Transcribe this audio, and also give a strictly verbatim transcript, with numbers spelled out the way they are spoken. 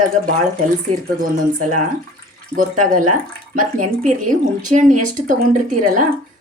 ಆಗ ಭಾಳ ಹೊಲಸಿರ್ತದೆ, ಒಂದೊಂದು ಸಲ ಗೊತ್ತಾಗಲ್ಲ. ಮತ್ತು ನೆನಪಿರಲಿ, ಹುಣಸೆಹಣ್ಣು ಎಷ್ಟು ತೊಗೊಂಡಿರ್ತೀರಲ್ಲ.